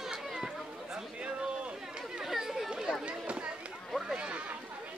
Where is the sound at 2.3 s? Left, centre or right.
Centre.